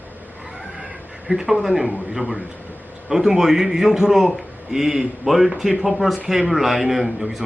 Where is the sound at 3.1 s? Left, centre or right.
Centre.